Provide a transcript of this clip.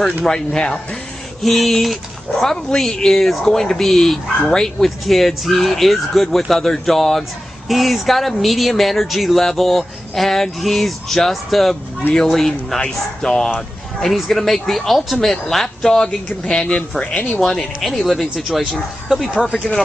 Right now. He probably is going to be great with kids. He is good with other dogs. He's got a medium energy level, and he's just a really nice dog. And he's going to make the ultimate lap dog and companion for anyone in any living situation. He'll be perfect in an